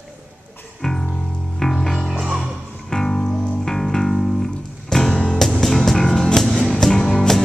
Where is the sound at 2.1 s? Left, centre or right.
Centre.